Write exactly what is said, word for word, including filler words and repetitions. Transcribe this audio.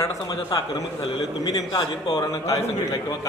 मराठा समाज आता आक्रमक झालेले आहे. तुम्ही नेमका अजित पवारांना काय सांगितलं किंवा?